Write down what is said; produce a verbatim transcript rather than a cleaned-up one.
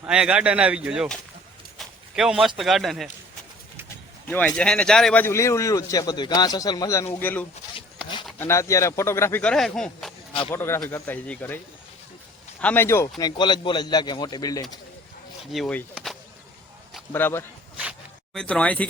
અહીંયા ગાર્ડન આવી ગયો, જો કેવું મસ્ત ગાર્ડન છે. જો અહીં એને ચારે બાજુ લીલું લીલું જ છે બધું, ઘાસ અસલ મજાનું ઉગેલું. અને અત્યારે ફોટોગ્રાફી કરે હું, હા, ફોટોગ્રાફી કરતા જી કરે. સામે જો કઈ કોલેજ બોલેજ લાગે, મોટી બિલ્ડિંગ જી હોય, બરાબર. મિત્રો, અહીંથી.